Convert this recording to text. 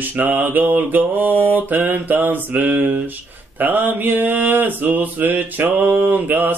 Na Golgotę tam zwyż, tam Jezus wyciąga.